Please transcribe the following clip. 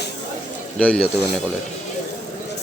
જોઈ લો તુવેરની ક્વોલિટી.